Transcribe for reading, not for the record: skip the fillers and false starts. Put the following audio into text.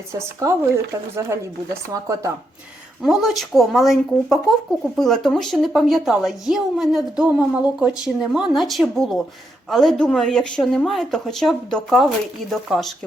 З кавою так взагалі буде смакота. Молочко, маленьку упаковку купила, тому що не пам'ятала, є у мене вдома молоко чи нема, наче було. Але думаю, якщо немає, то хоча б до кави і до кашки.